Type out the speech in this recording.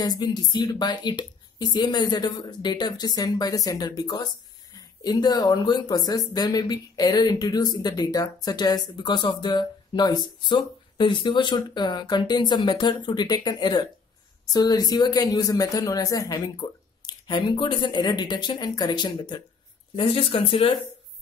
Has been received by it is same as that of data which is sent by the sender, because in the ongoing process there may be error introduced in the data, such as because of the noise. So the receiver should contain some method to detect an error. So the receiver can use a method known as a Hamming code. Hamming code is an error detection and correction method. Let's just consider